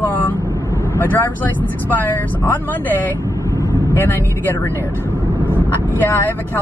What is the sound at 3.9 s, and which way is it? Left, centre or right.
Speech, left.